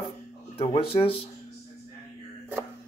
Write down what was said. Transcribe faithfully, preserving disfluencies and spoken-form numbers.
Delicious.